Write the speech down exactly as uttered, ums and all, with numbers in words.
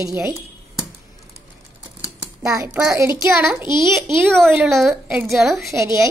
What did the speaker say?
ശരിയായി. ദാ ഇപ്പൊ എനിക്ക് കാണാം ഈ ഈ റോയിലുള്ളത് എഡ്ജുകൾ ശരിയായി.